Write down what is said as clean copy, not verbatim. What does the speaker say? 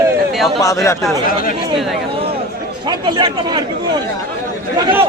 পা ধরে আটকে দেবে।